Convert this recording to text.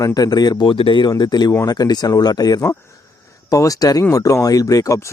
Front and rear both tyre வந்து தெளிவான கண்டிஷனில் உள்ள டயர் தான். பவர் ஸ்டேரிங் மற்றும் ஆயில் பிரேக்.